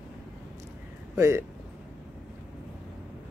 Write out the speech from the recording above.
But.